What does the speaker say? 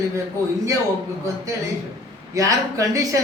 ಬೇಕು, ಹಿಂಗೆ ಹೋಗ್ಬೇಕು ಅಂತೇಳಿ ಯಾರಿಗೂ ಕಂಡೀಷನ್.